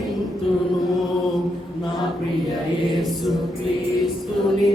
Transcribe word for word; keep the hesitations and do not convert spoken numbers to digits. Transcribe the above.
నా ప్రియ యేసు క్రీస్తుని.